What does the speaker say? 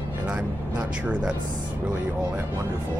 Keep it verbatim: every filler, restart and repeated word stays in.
And I'm not sure that's really all that wonderful.